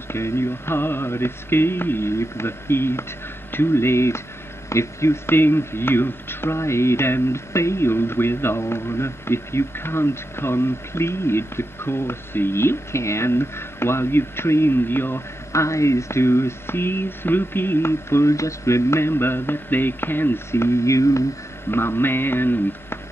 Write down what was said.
Can your heart escape the heat? Too late. If you think you've tried and failed with honor, if you can't complete the course, you can. While you've trained your eyes to see through people, just remember that they can see you, my man.